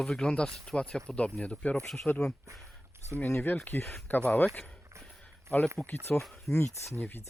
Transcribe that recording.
Wygląda sytuacja podobnie. Dopiero przeszedłem w sumie niewielki kawałek, ale póki co nic nie widzę.